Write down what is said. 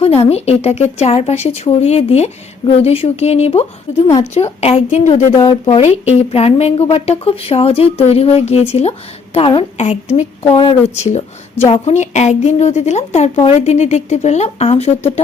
এখন আমি এটাকে চারপাশে ছড়িয়ে দিয়ে রোদে শুকিয়ে নিব। শুধুমাত্র একদিন রোদে দেওয়ার পরেই এই প্রাণ ম্যাঙ্গো বারটা খুব সহজেই তৈরি হয়ে গিয়েছিল, কারণ একদমই কড়া রোদ ছিল। যখনই একদিন রোদে দিলাম, তার পরের দিনই দেখতে পেলাম আমসত্ত্বটা।